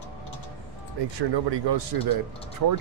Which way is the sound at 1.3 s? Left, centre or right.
Right.